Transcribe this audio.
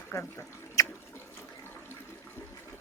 करतं.